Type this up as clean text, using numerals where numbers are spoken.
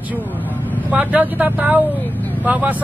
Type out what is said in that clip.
Padahal kita tahu bahwa.